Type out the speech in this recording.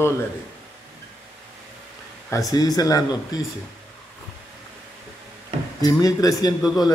Así dicen las noticias. Y $1.300.